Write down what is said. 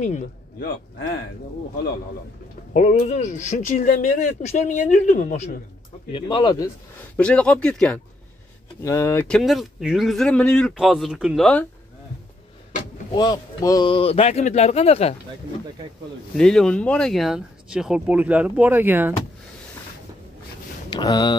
Mingmi? Yo'q, ha, u halol, halol. Halol o'zi shuncha yildan beri 74 mingga yurdimi mashina? Молодец. Bir joyda qolib ketgan. Kimdir yurgizib minib yuribdi hozirgi kunda. Dokumentlari qanaqa? Dokumentlar как положено. Lilon bor ekan, чехол poliklari bor ekan.